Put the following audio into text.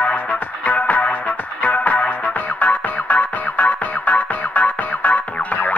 (no speech)